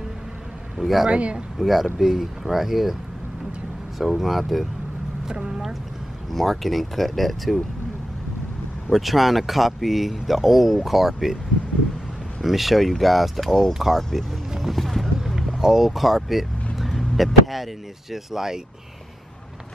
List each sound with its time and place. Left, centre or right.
0.7 s a man's voice: centre
1.1 s speech: right
1.6 s speech: centre
4.0 s speech: centre
5.3 s speech: right
6.3 s speech: centre
8.9 s speech: centre
12.4 s speech: centre
14.6 s a sound: centre
15.6 s speech: centre
16.7 s vehicle: centre
18.1 s speech: centre